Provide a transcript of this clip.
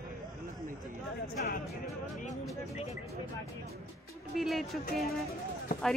Suit भी ले चुके हैं। और।